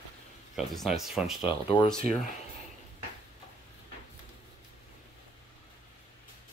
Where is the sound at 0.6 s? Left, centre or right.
Centre.